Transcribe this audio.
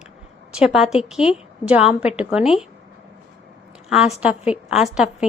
చపాతీకి jam పెట్టుకొని ఆ stuffing.